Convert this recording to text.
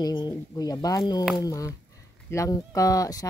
Yung guyabano, langka, sa.